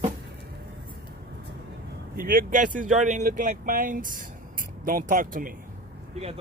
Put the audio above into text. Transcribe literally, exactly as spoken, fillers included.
If your guys' yard ain't looking like mine, don't talk to me. You guys.